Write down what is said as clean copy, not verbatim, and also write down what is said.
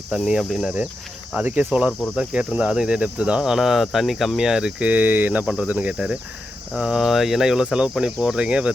தண்ணி அப்படின்னாரு. அதுக்கே சோலார் போகிறது தான் கேட்டிருந்தேன். அதுவும் இதே டெப்த்து தான். ஆனால் தண்ணி கம்மியாக இருக்குது, என்ன பண்ணுறதுன்னு கேட்டார். ஏன்னா இவ்வளோ செலவு பண்ணி போடுறீங்க,